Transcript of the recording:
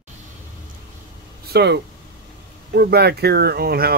So we're back here on how